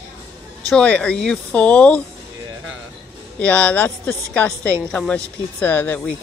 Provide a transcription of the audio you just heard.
Troy, are you full? Yeah. Yeah, that's disgusting how much pizza that we